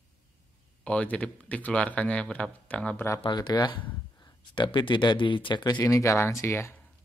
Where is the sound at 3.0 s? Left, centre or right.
Left.